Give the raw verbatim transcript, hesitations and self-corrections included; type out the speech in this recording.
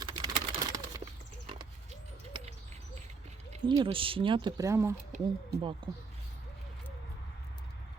І розчиняти прямо у баку.